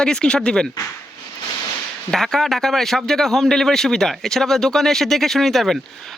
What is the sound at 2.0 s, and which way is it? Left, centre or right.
Speech, centre.